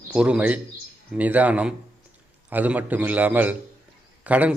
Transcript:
பொறுமை, நிதானம், அது மட்டும் இல்லாமல் கடன்.